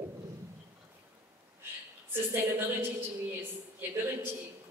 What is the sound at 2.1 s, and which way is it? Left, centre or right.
A woman's voice, right.